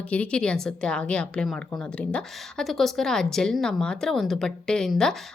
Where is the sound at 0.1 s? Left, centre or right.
Centre.